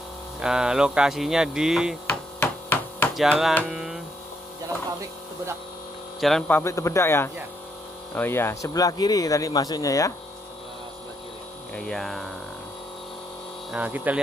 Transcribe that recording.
Lokasinya di Jalan Pabrik Tebedak. Jalan Pabrik Tebedak ya? Iya. Oh iya, sebelah kiri tadi masuknya ya. Sebelah kiri. Ya, ya. Nah, kita lihat.